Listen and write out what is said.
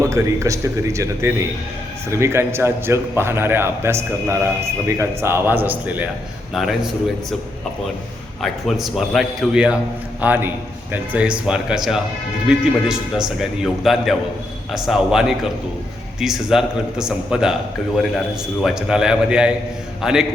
श्रमकरी कष्टकरी जनतेने श्रमिकांच्या जग पाहणाऱ्या, अभ्यास करणारा, श्रमिकांचा आवाज असलेल्या नारायण सुर्वेंचं आपण आठवण स्मरणात ठेवूया आणि त्यांचं हे स्मारकाच्या निर्मितीमध्ये सुद्धा सगळ्यांनी योगदान द्यावं असं आव्हानही करतो. 30,000 ग्रंथसंपदा कविवर्य नारायण सुर्वे वाचनालयामध्ये आहे. अनेक.